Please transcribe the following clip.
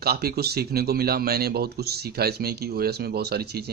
काफ़ी कुछ सीखने को मिला, मैंने बहुत कुछ सीखा इसमें कि OS में बहुत सारी चीज़ें।